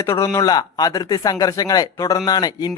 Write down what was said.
തുടർന്നുള്ള അതിർത്തി സംഘർഷങ്ങളെ തുടർന്നാണ് ഇന്ത്യ.